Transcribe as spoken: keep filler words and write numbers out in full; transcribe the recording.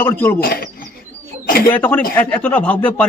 করে চলবো, কিন্তু এতক্ষণ এতটা ভাবতে পারি।